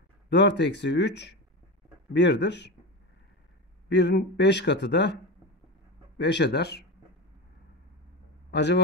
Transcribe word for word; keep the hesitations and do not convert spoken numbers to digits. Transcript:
dört eksi üç birdir. birin beş katı da beş eder. Acaba